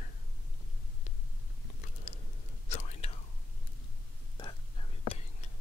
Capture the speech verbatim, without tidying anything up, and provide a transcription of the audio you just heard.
So I know that everything.